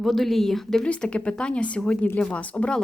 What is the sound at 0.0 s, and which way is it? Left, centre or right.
Speech, centre.